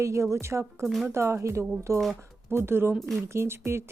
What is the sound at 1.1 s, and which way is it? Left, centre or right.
Speech, right.